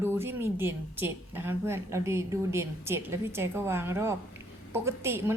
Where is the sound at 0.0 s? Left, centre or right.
Centre.